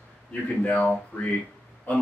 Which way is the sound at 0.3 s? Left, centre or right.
Left.